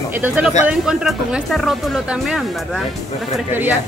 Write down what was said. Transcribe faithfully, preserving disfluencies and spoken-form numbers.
Entonces lo pueden encontrar con este rótulo también, ¿verdad? Refresquería.